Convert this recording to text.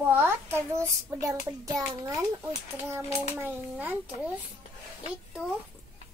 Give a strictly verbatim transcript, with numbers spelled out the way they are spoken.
Terus pedang-pedangan, Ultraman mainan, terus itu.